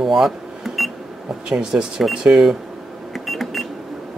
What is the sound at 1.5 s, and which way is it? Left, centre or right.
Speech, right.